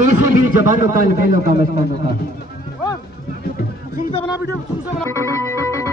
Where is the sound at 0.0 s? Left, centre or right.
Right.